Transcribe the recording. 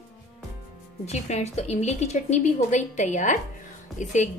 जी friends, तो इमली की चटनी भी हो गई तैयार। इसे